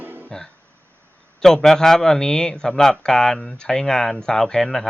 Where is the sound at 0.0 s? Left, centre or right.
Right.